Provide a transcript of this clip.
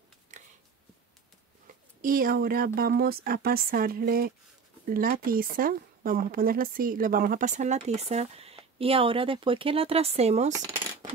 Y ahora vamos a pasarle la tiza. Vamos a ponerla así, le vamos a pasar la tiza. Y ahora después que la tracemos,